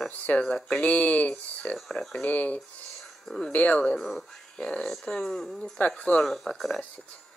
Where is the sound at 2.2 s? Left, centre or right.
Left.